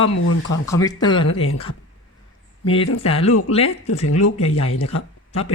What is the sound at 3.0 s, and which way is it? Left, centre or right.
Speech, centre.